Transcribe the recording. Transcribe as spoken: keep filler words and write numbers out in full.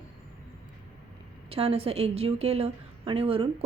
छान असं एकजीव केलं आणि वरून.